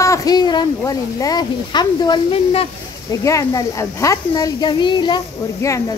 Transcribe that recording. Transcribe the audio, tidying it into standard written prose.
أخيرا ولله الحمد والمنة رجعنا لأبهاتنا الجميلة ورجعنا.